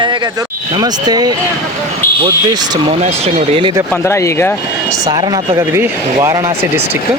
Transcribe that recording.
ನಮಸ್ತೆ. Buddhist monastery ನೋಡಿ ಎಲ್ಲಿದೆಪ್ಪ ಅಂದ್ರೆ ಈಗ ಸಾರನಾಥಗದ್ವಿ, ವಾರಣಾಸಿ ಡಿಸ್ಟಿಕ್.